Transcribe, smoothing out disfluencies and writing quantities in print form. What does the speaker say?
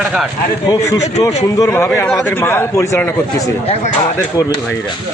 খুব সুষ্ঠু সুন্দরভাবে আমাদের মাল পরিচালনা করতেছে আমাদের কর্মী ভাইরা।